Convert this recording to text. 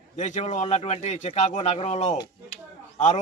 దేశంలో ఉన్నటువంటి చికాగో నగరంలో ఆ